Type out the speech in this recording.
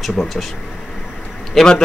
750। এবার।